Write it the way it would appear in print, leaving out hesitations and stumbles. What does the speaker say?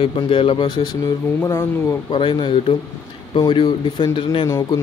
ഇപ്പം കേരള ബ്ലാസ്റ്റേഴ്സിന് ഒരു റൂമറാണെന്ന് പറയുന്നത് കേട്ടു. ഇപ്പം ഒരു ഡിഫൻഡറിനെ നോക്കുന്നു.